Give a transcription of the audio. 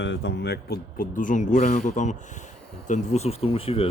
Tam jak pod dużą górę, no to tam ten dwusuw to musi, wiesz,